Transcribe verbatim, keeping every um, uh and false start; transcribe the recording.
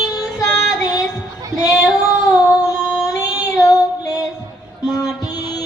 হিংসা দেশ, দেহ মনের ক্লেশ, মাটি।